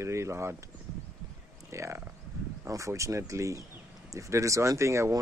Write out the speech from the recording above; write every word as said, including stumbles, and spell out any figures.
Really hard. Yeah, unfortunately, if there is one thing I want.